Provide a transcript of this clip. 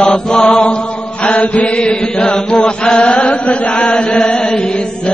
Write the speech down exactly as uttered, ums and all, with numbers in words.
المصطفى حبيبنا محمد عليه السلام.